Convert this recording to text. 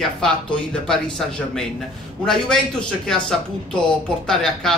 Ha fatto il Paris Saint-Germain. Una Juventus che ha saputo portare a casa